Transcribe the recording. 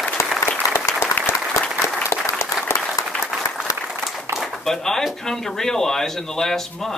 But I've come to realize in the last month